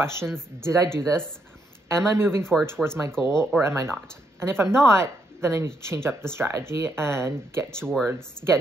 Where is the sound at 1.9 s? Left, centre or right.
Right.